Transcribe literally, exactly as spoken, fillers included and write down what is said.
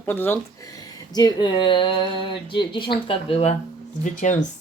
Pod rząd dzie, e, dzie, dziesiątka była zwycięzcą.